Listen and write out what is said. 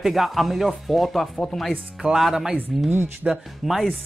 Pegar a melhor foto, a foto mais clara, mais nítida, mais